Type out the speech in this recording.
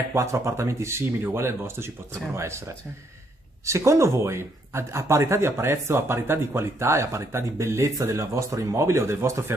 4 appartamenti simili uguali al vostro ci potrebbero essere. Sì. Secondo voi, a parità di prezzo, a parità di qualità e a parità di bellezza del vostro immobile o del vostro